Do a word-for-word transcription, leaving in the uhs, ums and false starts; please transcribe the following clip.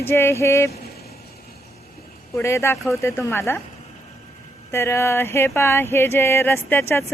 जे हे पुढे दाखवते तुम्हाला. तर अ, हे पहा, हे जे रस्त्याच्याच.